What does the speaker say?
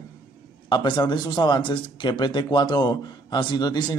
A pesar de sus avances, GPT-4o ha sido diseñado.